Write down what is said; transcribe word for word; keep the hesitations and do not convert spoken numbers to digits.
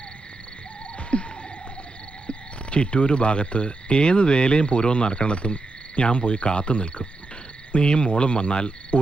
ചിറ്റൂര് ഭാഗത്ത് ഏത് വേലയും പൂരവും നടക്കണത്തും ഞാൻ പോയി കാത്തു നിൽക്കും. നീയും മോളും വന്നാൽ.